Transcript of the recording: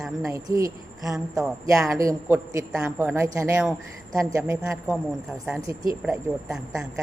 ามไหนที่ค้างตอบ อย่าลืมกดติดตามพอน้อยชาแนลท่านจะไม่พลาดข้อมูลข่าวสารสิทธิประโยชน์ต่างๆกัน